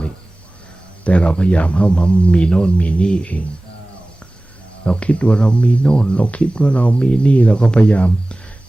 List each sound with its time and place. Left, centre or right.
1.0 s speech: left
4.9 s speech: left